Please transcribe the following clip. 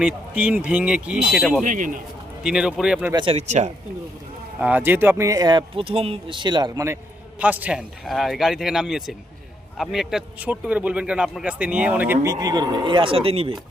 আপনি তিন ভেঙে কি সেটা বলেন? ভেঙে না। তিনের ওপরেই আপনার বেচার ইচ্ছা। তিনের উপরে। যেহেতু আপনি প্রথম সেলার, মানে ফার্স্ট হ্যান্ড গাড়ি থেকে নামিয়েছেন, আপনি একটা ছোট্ট করে বলবেন, কারণ আপনার কাছ থেকে নিয়ে অনেকে বিক্রি করবে, এই আশাতে নিবে।